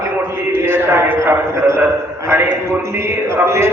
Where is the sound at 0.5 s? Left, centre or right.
Right.